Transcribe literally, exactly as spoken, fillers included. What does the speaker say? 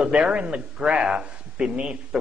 There in the grass beneath the